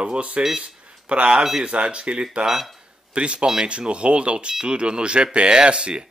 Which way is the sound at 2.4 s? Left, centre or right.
Centre.